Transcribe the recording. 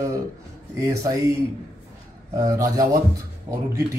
ASI Rajawat और उनकी team.